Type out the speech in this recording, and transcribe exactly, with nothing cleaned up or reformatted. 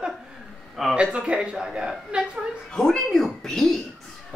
Oh. It's okay, Shy Guy. Next race. Who did you beat?